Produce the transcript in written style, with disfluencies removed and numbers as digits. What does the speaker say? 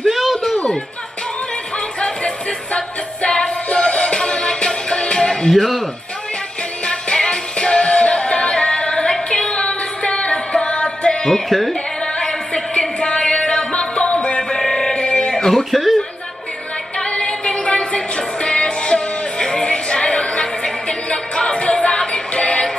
Hell no. Yeah. Okay. Okay.